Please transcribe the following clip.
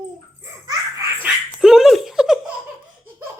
Mamma mia.